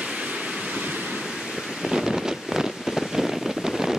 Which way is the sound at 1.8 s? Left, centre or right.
Centre.